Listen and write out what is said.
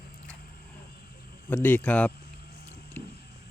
สวัสดีครับ